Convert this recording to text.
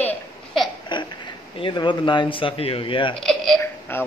ये तो बहुत नाइंसाफी हो गया।